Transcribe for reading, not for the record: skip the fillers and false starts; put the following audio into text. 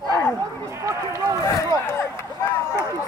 Fucking roll it across. Fucking.